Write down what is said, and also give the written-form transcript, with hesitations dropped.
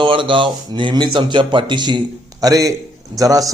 गाव नेहमीच आमच्या पाठीशी. अरे जरा.